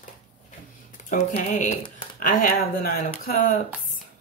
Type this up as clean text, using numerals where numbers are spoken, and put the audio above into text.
Okay, I have the Nine of Cups.